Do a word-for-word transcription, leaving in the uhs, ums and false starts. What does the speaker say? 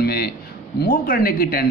में मूव करने की।